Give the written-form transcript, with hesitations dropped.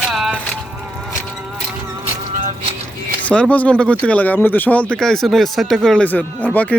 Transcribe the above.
4-5 ঘন্টা করতে গেলে আপনি তো সকাল থেকে আইসেন, সাইডটা করে লাইছেন, আর বাকি।